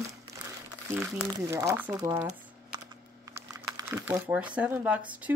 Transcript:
Seed beads, these are also glass. 2, 4, 4, $7. 2